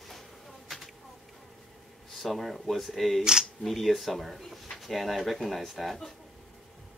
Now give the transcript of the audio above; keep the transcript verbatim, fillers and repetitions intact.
Summer was a media summer, and I recognize that.